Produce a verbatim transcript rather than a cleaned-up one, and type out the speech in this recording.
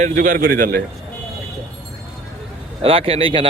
জোগাড় করি তাহলে। রাখেন এইখানে।